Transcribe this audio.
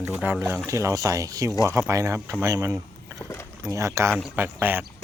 ดูดาวเรืองที่เราใส่ขี้วัวเข้าไปนะครับทำไมมัน มีอาการแปลก